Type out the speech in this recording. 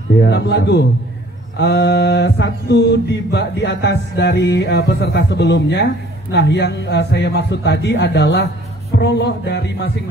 Ya, 6 lagu. Satu di atas dari peserta sebelumnya. Nah, yang saya maksud tadi adalah prolog dari masing-masing.